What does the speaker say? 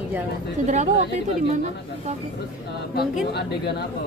Jalan. Cedera apa waktu itu di mana? Mungkin.